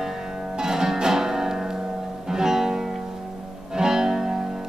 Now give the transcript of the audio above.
(no speech)